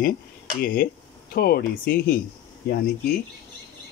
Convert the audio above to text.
ये थोड़ी सी हींग, यानी कि।